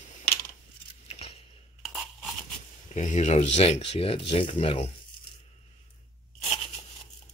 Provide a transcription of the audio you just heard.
Okay, here's our zinc. See that? Zinc metal.